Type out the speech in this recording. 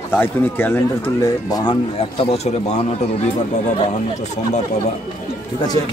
তাই তুমি ক্যালেন্ডার করলে একটা বছরে 52টা রবিবার পাবা, 52টা সোমবার পাবা, ঠিক আছে?